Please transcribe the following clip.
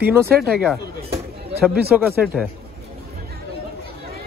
तीनों सेट है क्या? 2600 का सेट है।